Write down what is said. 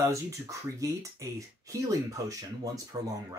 Allows you to create a healing potion once per long rest.